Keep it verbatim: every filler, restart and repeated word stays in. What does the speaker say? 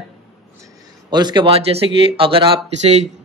और उसके बाद जैसे कि अगर आप इसे।